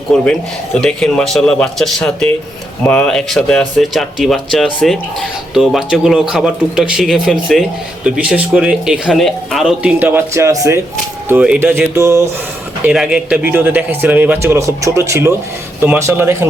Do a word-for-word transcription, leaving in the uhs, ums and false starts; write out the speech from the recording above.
করবেন। তো দেখেন মাশাআল্লাহ বাচ্চার সাথে মা একসাথে আছে, চারটি বাচ্চা আছে। তো বাচ্চাগুলো খাবার টুকটাক শিখে ফেলছে। তো বিশেষ করে এখানে আরও তিনটা বাচ্চা আছে। তো এটা যেহেতু এর আগে একটা ভিডিওতে দেখাইছিলাম, এই বাচ্চাগুলো খুব ছোট ছিল। তো মাশাআল্লাহ দেখেন।